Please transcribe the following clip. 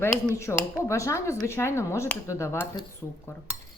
Без нічого. По бажанню, звичайно, можете додавати цукор.